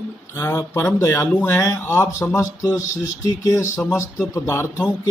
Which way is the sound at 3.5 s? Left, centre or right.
Left.